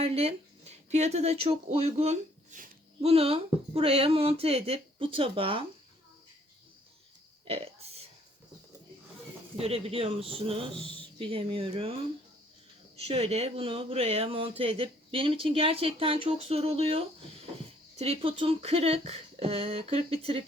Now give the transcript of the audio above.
Fiyatı da çok uygun. Bunu buraya monte edip bu tabağa, evet, görebiliyor musunuz? Bilemiyorum. Şöyle bunu buraya monte edip, benim için gerçekten çok zor oluyor. Tripodum kırık. Kırık bir tripod.